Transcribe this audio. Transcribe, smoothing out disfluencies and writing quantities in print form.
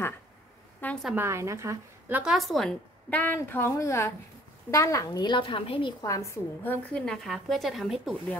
นั่งสบายนะคะ แล้วก็ส่วนด้านท้องเรือ ด้านหลังนี้เราทำให้มีความสูงเพิ่มขึ้นนะคะ เพื่อจะทำให้ตูดเรือ